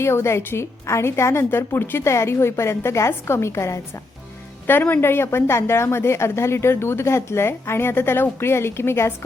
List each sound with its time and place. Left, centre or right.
0.0 s a woman's voice: left
4.6 s a woman's voice: left